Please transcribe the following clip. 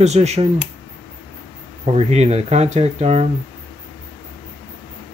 Position, overheating of the contact arm.